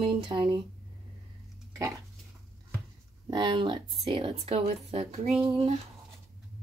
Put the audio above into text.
Mean tiny. Okay. Then let's see, let's go with the green.